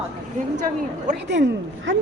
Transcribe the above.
굉장히 오래된 한.